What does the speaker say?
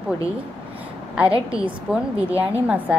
പൊടി, അര ടീസ്പൂൺ ബിരിയാണി മസാല.